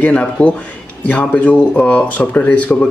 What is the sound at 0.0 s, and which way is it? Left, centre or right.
Speech, centre.